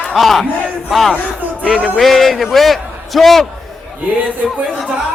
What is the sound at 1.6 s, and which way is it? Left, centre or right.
A man's voice, centre.